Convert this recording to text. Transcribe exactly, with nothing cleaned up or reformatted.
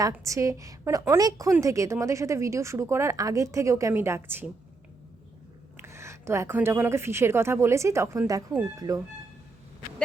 ডাকছে, মানে অনেকক্ষণ থেকে, তোমাদের সাথে ভিডিও শুরু করার আগের থেকে ওকে আমি ডাকছি। তো এখন যখন ওকে ফিশের কথা বলেছি তখন দেখো উঠলো।